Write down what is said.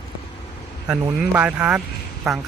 ถนนบายพาสฝั่ง